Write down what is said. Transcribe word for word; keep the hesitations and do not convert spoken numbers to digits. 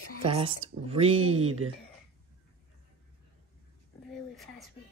Fast read. Really fast read.